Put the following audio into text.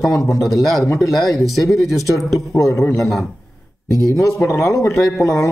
Recommend பண்ணுறதில்ல. அது மட்டும் இல்லை, இது SEBI register tip ப்ரொவைடரும் இல்லை. நான் நீங்கள் இன்வெஸ்ட் பண்ணுறனாலும் உங்கள் ட்ரேட் பண்ணுறனாலும்.